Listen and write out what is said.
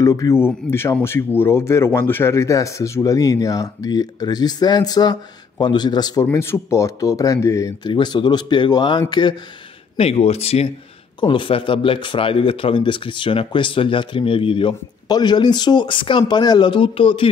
Più, diciamo, sicuro, ovvero quando c'è il retest sulla linea di resistenza, quando si trasforma in supporto, prendi e entri. Questo te lo spiego anche nei corsi con l'offerta Black Friday che trovi in descrizione a questo e agli altri miei video. Pollice all'insù, scampanella tutto, ti